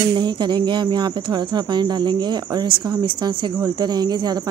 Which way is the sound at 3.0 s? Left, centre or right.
Centre.